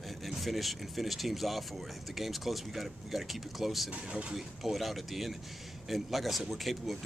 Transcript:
And finish teams off, or if the game's close, we got to keep it close and hopefully pull it out at the end. And like I said, we're capable of